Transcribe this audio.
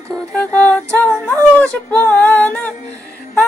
그대가 전하고 싶어하는.